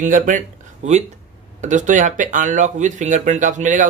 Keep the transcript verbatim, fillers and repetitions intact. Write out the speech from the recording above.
Fingerprint with दोस्तों यहाँ पे unlock with fingerprint का ऑप्शन मिलेगा।